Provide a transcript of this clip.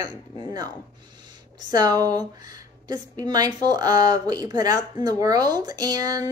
No. So just be mindful of what you put out in the world and